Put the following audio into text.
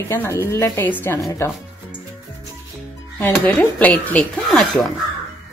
നല്ല ടേസ്റ്റാണ് കേട്ടോ. ഞാനിതൊരു പ്ലേറ്റിലേക്ക് മാറ്റുവാണ്.